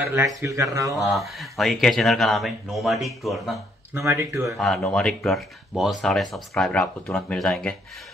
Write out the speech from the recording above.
Relax feel कर रहा हूँ। हाँ, भाई के चैनल का नाम है नोमाडिक टूर ना? Nomadic tour. हाँ, नोमाडिक टूर। बहुत सारे सब्सक्राइबर आपको तुरंत मिल जाएंगे।